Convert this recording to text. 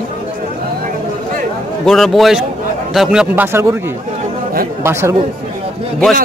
গরুর বয়স আপনি বাসার গরু কি? হ্যাঁ, বাসার গরু বয়স।